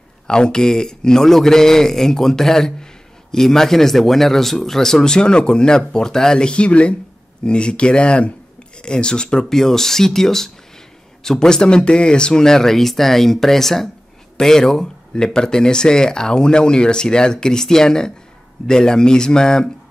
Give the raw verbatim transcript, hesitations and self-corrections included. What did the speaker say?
Aunque no logré encontrar imágenes de buena resolución o con una portada legible, ni siquiera en sus propios sitios. Supuestamente es una revista impresa, pero le pertenece a una universidad cristiana de la misma.